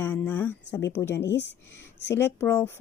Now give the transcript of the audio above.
Na sabi po dyan is, select Pro.